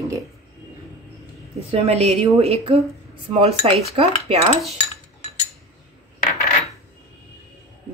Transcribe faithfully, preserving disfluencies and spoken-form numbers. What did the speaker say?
इसमें मैं ले रही हूँ एक स्मॉल साइज का प्याज।